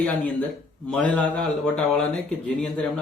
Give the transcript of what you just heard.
એરિયાની અંદર મળેલા હતા અલબર્ટાવાળાને, કે જેની અંદર એમના.